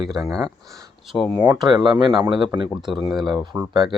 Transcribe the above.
இருக்கிறாங்க. So motor எல்லாமே நம்மளே தான் பண்ணி கொடுத்துக்குறோங்க. இதில் ஃபுல் பேக்கேஜ்.